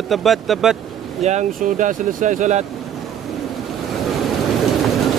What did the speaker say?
Tebet-Tebet yang sudah selesai solat.